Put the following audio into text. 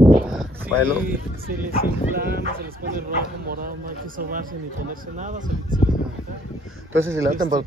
Si Bueno. se les inflama, se les pone rojo, morado, no hay que sobarse ni ponerse nada, se les va a quitar. Entonces, si le da